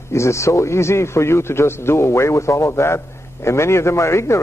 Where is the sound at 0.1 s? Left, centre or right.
Left.